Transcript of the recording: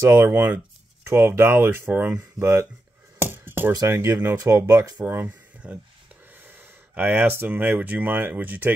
Seller wanted $12 for them, but of course I didn't give no 12 bucks for them. I asked him, hey, would you take